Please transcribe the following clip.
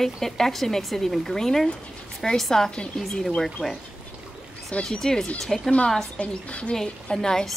It actually makes it even greener. It's very soft and easy to work with. So what you do is you take the moss and you create a nice